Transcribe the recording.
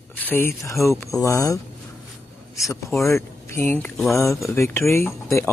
Faith, hope, love, support, pink, love, victory. They